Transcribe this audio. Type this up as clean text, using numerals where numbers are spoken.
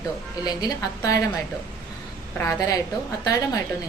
ഇല്ലെങ്കിൽ അത്താഴമായിട്ടോ, പ്രാതലായിട്ടോ അത്താഴമായിട്ടോ.